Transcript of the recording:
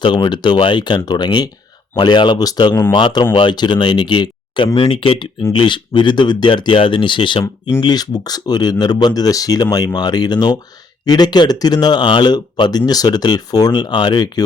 പുസ്തകമെടുത്ത് വായിക്കാൻ തുടങ്ങി. മലയാള പുസ്തകങ്ങൾ മാത്രം വായിച്ചിരുന്ന എനിക്ക് കമ്മ്യൂണിക്കേറ്റീവ് ഇംഗ്ലീഷ് ബിരുദ വിദ്യാർത്ഥിയായതിനു ശേഷം ഇംഗ്ലീഷ് ബുക്സ് ഒരു നിർബന്ധിത ശീലമായി മാറിയിരുന്നു. ഇടയ്ക്ക് അടുത്തിരുന്ന ആള് പതിഞ്ഞ സ്വരത്തിൽ ഫോണിൽ ആരെയൊക്കെയോ.